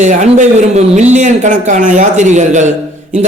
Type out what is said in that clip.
அன்பை விரும்பும் மில்லியன் கணக்கான யாத்திரிகர்கள். இந்த